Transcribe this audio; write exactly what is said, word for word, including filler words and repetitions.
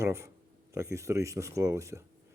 Так історично склалося.